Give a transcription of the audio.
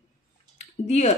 There.